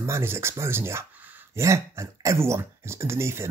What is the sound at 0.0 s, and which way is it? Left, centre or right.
Speech, right.